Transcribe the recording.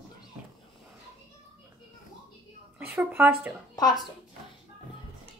It's for pasta. Pasta.